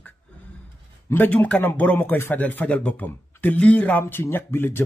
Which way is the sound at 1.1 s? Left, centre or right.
Left.